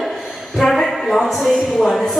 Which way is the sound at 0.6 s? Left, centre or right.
Centre.